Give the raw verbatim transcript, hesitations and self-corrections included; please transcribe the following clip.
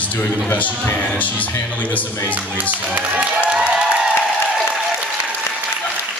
Doing the best she can, and she's handling this amazingly. So.